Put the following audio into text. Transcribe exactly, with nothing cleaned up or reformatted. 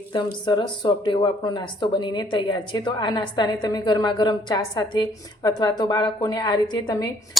એકદમ સરસ સોફ્ટ એવો આપણો નાસ્તો બનીને તૈયાર છે. તો આ નાસ્તાને તમે ગરમા ગરમ ચા સાથે અથવા તો બાળકોને આ રીતે તમે